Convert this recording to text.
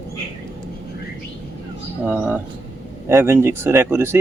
অ্যাভেঞ্জিক্সের accuracy.